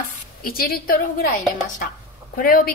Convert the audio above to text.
1リットルぐらい入れました。これをび